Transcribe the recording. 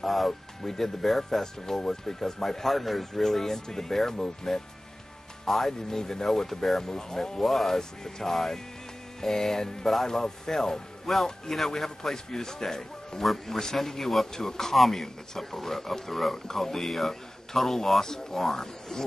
We did the Bear Festival was because my partner is really into the bear movement. I didn't even know what the bear movement was at the time, but I love film. Well, you know, we have a place for you to stay. We're sending you up to a commune that's up the road called the Total Loss Farm.